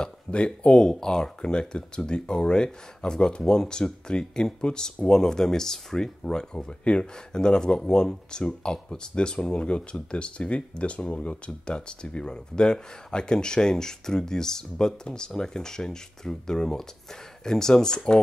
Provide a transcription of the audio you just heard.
They all are connected to the Orei. I've got 1, 2, 3 inputs. One of them is free right over here. And then I've got 1, 2 outputs. This one will go to this TV. This one will go to that TV right over there. I can change through these buttons and I can change through the remote. In terms of